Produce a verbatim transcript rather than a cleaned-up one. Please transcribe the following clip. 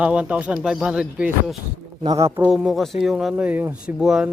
one thousand five hundred pesos. Naka-promo kasi yung ano eh, yung Cebuana.